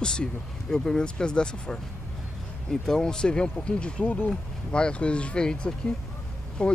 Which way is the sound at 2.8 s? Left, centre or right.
Centre.